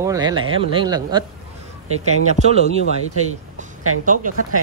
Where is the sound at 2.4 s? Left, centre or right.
Right.